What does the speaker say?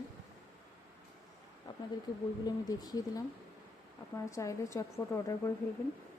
আপনাদেরকে বইগুলো আমি দেখিয়ে দিলাম, আপনারা চাইলে চটপট অর্ডার করে ফেলবেন।